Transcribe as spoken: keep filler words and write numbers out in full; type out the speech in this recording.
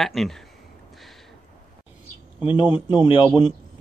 Happening. I mean, norm normally I wouldn't.